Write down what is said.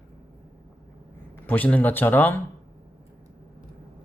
보시는 것처럼.